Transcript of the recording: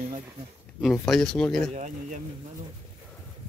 No falla su máquina. Años ya en mis manos.